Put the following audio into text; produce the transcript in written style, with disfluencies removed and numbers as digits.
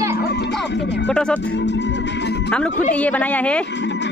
Photoshoot हम लोग खुद ये बनाया है।